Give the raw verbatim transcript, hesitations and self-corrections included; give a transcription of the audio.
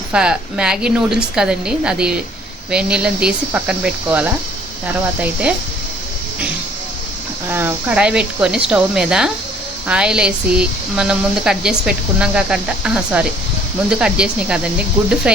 Maggi noodles కదండి, అది వేడి నీళ్ళని తీసి పక్కన పెట్టుకోవాలా. తర్వాత అయితే కడాయి పెట్టుకొని స్టవ్ మీద ఆయిల్ వేసి మనం ముందు కట్ చేసి పెట్టుకున్నాం కాకుండా, సారీ, ముందు కట్ చేసినాయి కదండి, గుడ్డు ఫ్రై.